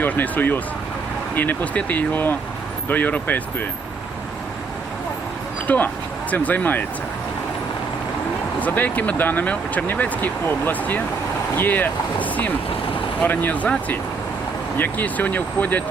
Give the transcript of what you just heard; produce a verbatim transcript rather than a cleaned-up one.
Союз і не пустити його до європейської. Хто цим займається? За деякими даними, у Чернівецькій області є сім організацій, які сьогодні входять.